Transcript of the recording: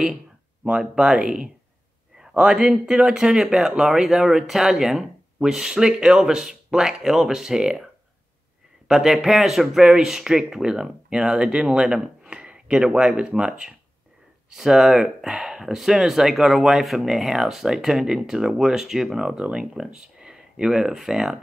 My buddy, did I tell you about Laurie? They were Italian with slick Elvis, black Elvis hair. But their parents were very strict with them. You know, they didn't let them get away with much. So as soon as they got away from their house, they turned into the worst juvenile delinquents you ever found.